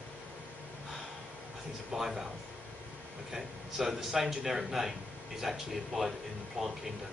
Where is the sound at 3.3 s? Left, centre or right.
Centre.